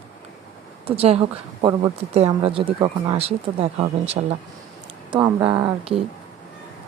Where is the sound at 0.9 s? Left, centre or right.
Right.